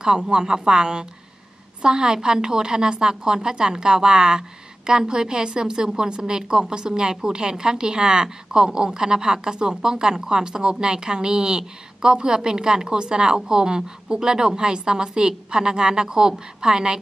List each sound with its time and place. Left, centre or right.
0.0 s a woman's voice: right